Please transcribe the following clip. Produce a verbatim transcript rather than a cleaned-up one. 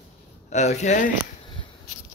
Okay.